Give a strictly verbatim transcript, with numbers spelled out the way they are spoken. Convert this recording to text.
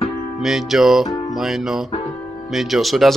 major, minor, major. So that's